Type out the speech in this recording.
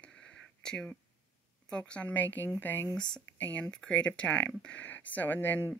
to focus on making things and creative time. So, and then